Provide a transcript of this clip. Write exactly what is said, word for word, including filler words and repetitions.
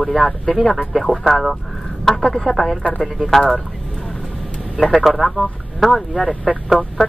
Seguridad debidamente ajustado hasta que se apague el cartel indicador. Les recordamos no olvidar efectos.